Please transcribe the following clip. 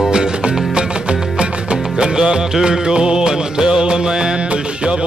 Conductor, go and tell the man to shovel.